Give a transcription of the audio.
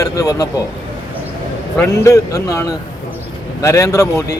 വന്നപ്പോൾ ഫ്രണ്ട് എന്നാണ് നരേന്ദ്രമോദി.